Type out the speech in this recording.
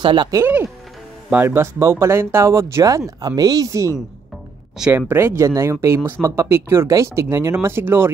Sa laki! Balbas Bow pala yung tawag dyan. Amazing! Siyempre, dyan na yung famous magpa-picture guys. Tignan nyo naman si Gloria.